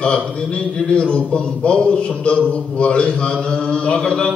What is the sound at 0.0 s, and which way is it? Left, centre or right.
A man's voice, centre.